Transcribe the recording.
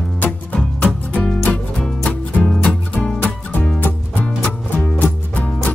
(no speech)